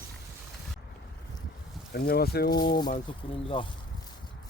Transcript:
안녕하세요, 만석군입니다.